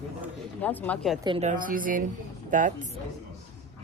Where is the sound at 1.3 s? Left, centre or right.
Right.